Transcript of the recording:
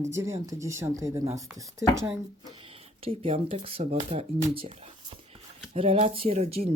9, 10, 11 styczeń, czyli piątek, sobota i niedziela. Relacje rodzinne.